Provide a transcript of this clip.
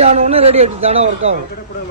ஆனோடனே ரேடியேட்டர் தானே ஒர்க் ஆகும்.